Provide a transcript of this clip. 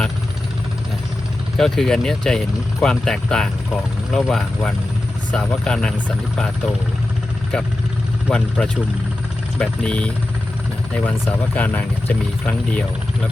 นะ ก็คืออันนี้จะเห็นความแตกต่างของระหว่างวันสาวกานังสันนิปาโต กับ วันประชุม แบบนี้ นะในวันสาวกานังเนี่ยจะมีครั้งเดียวแล้ว